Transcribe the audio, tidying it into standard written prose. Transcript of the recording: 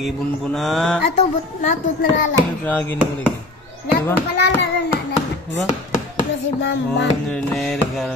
Bunbuna. Ato but natut na ngalan. Lagi nang lagi. Diba? Natut palala na na. Diba? Na si mama. Oh, nene.